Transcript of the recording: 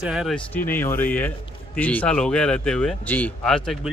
है, रजिस्ट्री नहीं हो रही है, 3 साल हो गए रहते हुए जी, आज तक।